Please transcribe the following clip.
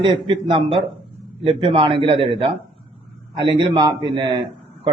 EPIC number ലഭ്യമാണെങ്കിൽ അത് എഴുതാം, അല്ലെങ്കിൽ പിന്നെ.